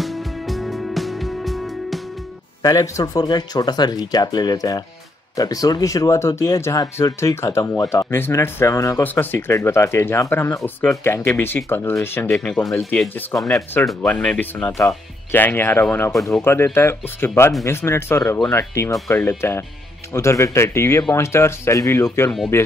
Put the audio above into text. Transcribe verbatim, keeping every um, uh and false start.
पहले episode four का एक छोटा सा रिकैप ले लेते हैं। तो एपिसोड की शुरुआत होती है जहां एपिसोड थ्री खत्म हुआ था। मिस मिनट्स रवोना को उसका सीक्रेट बताती है, जहां पर हमें उसके और कैंग के बीच की कन्वर्सेशन देखने को मिलती है, जिसको हमने एपिसोड वन में भी सुना था। कैंग यहाँ रवोना को धोखा देता है। उसके बाद मिस मिनट्स और रवोना टीम अप कर लेते हैं। उधर विक्टर टीवीए पहुंचता है और सेल्वी, लोकी और मोबियस।